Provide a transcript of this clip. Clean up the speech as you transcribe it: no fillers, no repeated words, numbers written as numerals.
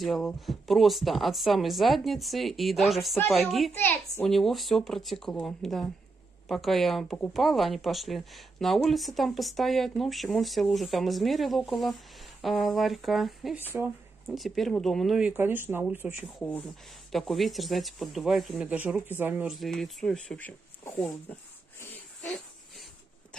Делал. Просто от самой задницы и даже в сапоги у него все протекло. Да. Пока я покупала, они пошли на улице там постоять. Ну, в общем, он все лужи там измерил около ларька. И все. И теперь мы дома. Ну и, конечно, на улице очень холодно. Такой ветер, знаете, поддувает. У меня даже руки замерзли, лицо, и все, в общем, холодно.